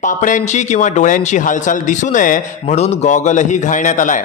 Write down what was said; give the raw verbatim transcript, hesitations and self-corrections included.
पापण्यांची किंवा डोळ्यांची हालचाल दिसू नये म्हणून गॉगलही घालण्यात आलाय.